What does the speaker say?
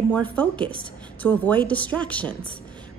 More focused, to avoid distractions.